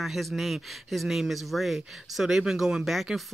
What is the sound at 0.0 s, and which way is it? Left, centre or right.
Speech, centre.